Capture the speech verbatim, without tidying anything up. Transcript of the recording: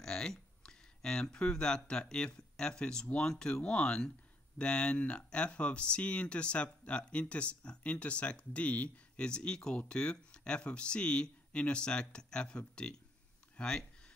A, and prove that uh, if f is one to one, then f of C intercept, uh, inter intersect D is equal to f of C intersect f of D, right?